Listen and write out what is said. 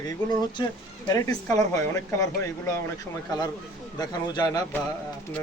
এগুলোর হচ্ছে varieties colour হয়, অনেক কালার হয়। এগুলো অনেক সময় কালার দেখানো যায় না বা আপনার।